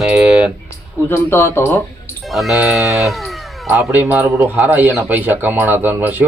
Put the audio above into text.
ઉજમતો હતો હો. અને આપણી મારું બધું હારા એના પૈસા કમાણા હતા અને.